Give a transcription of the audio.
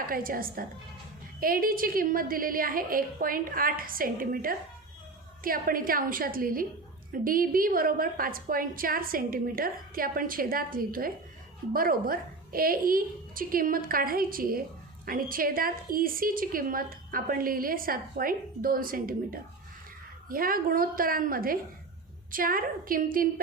टाकायच्या असतात. ADची किंमत दिलेली आहे 1.8 सेंटीमीटर, ती आपण इथे अंशात लिहिली. DB बरोबर 5.4 सेंटीमीटर, ती आपण छेदात लिहितो आहे. बरोबर AEची किंमत काढायची आहे आणि छेदात ECची किंमत आपण लिहिली आहे 7.2 सेंटीमीटर. ह्या गुणोत्तरांमध्ये चार किमतींपैकी.